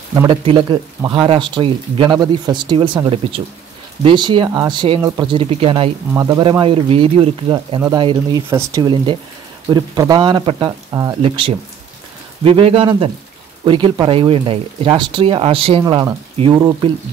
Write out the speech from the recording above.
നമ്മുടെ തിലക് മഹാരാഷ്ട്രയിൽ ഗണപതി ഫെസ്റ്റിവൽ സംഘടിപ്പിച്ചു. ദേശീയ ആശയങ്ങൾ പ്രചരിപ്പിക്കാനായി മതപരമായൊരു വേദി ഒരുക്കുക എന്നതായിരുന്നു ഈ ഫെസ്റ്റിവലിന്റെ ഒരു പ്രധാനപ്പെട്ട ലക്ഷ്യം. വിവേകാനന്ദൻ ഒരിക്കൽ പറയുകയുണ്ടായി, രാഷ്ട്രീയ ആശയങ്ങളാണ് യൂറോപ്പിൽ